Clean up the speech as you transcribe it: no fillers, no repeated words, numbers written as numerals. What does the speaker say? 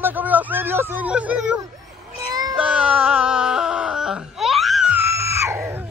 Come here, save you, save you, save you. Ah.